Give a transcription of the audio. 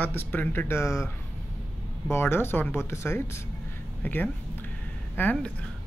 Got this printed borders on both the sides again, and